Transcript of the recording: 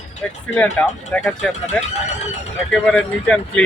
Excellent আম দেখাচ্ছি আপনাদের, একেবারে neat and clean.